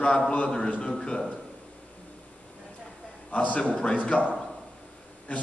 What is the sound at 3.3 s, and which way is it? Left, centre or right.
A man's voice, left.